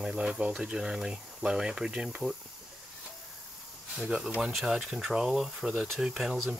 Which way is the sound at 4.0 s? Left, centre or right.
Centre.